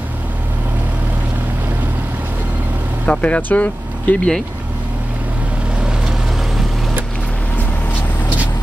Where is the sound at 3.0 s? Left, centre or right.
Centre.